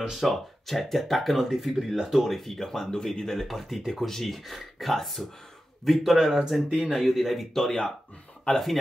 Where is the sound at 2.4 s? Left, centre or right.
Centre.